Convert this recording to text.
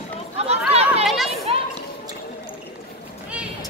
Wenn das.